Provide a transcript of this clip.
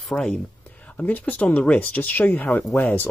Frame. I'm going to put it on the wrist just to show you how it wears.